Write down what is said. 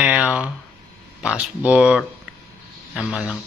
Email, password, nama lengkap.